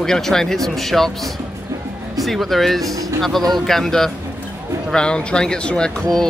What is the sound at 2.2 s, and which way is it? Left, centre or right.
Speech, centre.